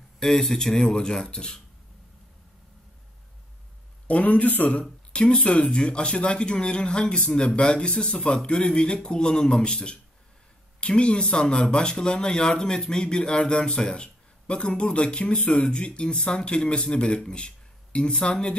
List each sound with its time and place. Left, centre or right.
0.2 s speech: centre
4.1 s speech: left
5.1 s a man's voice: left